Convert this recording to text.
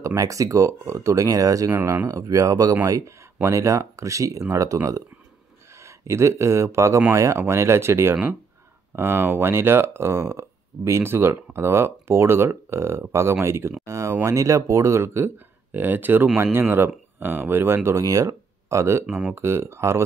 Mexico തുടങ്ങിയ രാജ്യങ്ങളിലാണ് വ്യാപകമായി വനില കൃഷി നടത്തുന്നത്. ഇത് പാകമായ വനില ചെടിയാണ്. വനില ബീൻസുകൾ അഥവാ പോഡുകൾ പാകമായിരിക്കുന്നു. വനില പോഡുകൾക്ക് ചെറു മഞ്ഞ നിറം വരുവാൻ തുടങ്ങിയാൽ അത് നമുക്ക് ഹാർവെസ്റ്റ്.